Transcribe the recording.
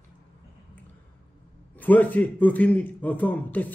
Voici pour finir en forme.